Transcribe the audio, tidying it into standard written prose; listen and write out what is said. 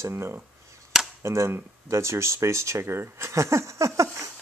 And no. And then that's your space checker.